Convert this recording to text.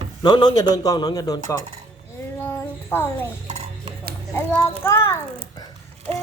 น้องน้องอย่าโดนกล้องน้องอย่าโดนกล้อง ลงกล้องเลย ลงกล้อง。